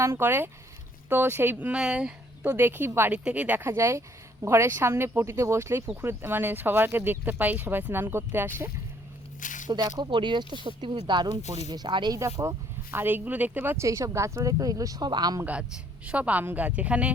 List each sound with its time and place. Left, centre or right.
0.0 s speech: right
1.8 s speech: centre
2.5 s speech: right
3.1 s speech: centre
3.6 s speech: right
9.6 s speech: right
12.2 s speech: right
13.7 s speech: right
16.0 s speech: centre